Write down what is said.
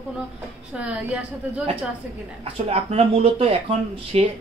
কোনো ইয়ার সাথে জড়িত আছে কিনা। আসলে আপনারা মূলত এখন সে